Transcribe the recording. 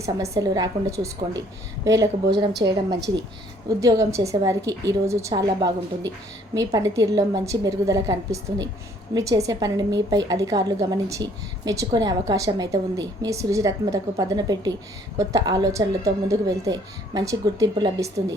సమస్యలు రాకుండా చూసుకోండి. వేళకు భోజనం చేయడం మంచిది. ఉద్యోగం చేసేవారికి ఈరోజు చాలా బాగుంటుంది. మీ పనితీరులో మంచి మెరుగుదల కనిపిస్తుంది. మీరు చేసే పనిని మీపై అధికారులు గమనించి మెచ్చుకునే అవకాశం అయితే ఉంది. మీ సృజనాత్మకతకు పదును పెట్టి కొత్త ఆలోచనలతో ముందుకు వెళ్తే మంచి గుర్తింపు లభిస్తుంది.